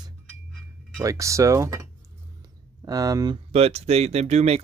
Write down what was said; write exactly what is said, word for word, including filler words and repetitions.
like so. Um, but they, they do make